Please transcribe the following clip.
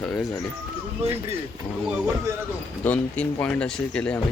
सगळे झाले. 2-3 पॉईंट असे केले आम्ही.